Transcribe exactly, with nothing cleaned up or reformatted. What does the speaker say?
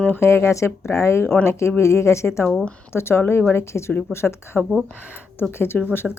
হয়ে গেছে প্রায়, অনেকেই বেরিয়ে গেছে তাও। তো চলো এবারে খিচুড়ি প্রসাদ খাবো। তো খিচুড়ি প্রসাদ।